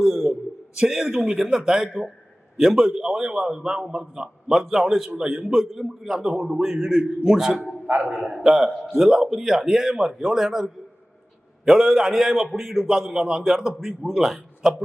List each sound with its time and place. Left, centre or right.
0.0 s a sound: centre
0.8 s a man's voice: centre
7.9 s a man's voice: right
8.3 s a man's voice: centre